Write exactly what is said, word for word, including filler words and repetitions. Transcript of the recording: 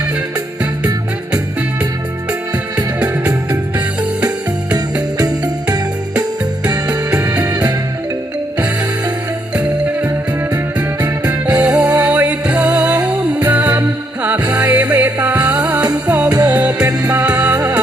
โอ้ยท้องงาม ถ้าใครไม่ตามก็โง่เป็นบ้า